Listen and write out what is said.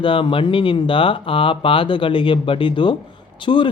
ಮಣ್ಣಿನಿಂದ ಆ ಪಾದಗಳಿಗೆ ಬಡಿದು ಚೂರು.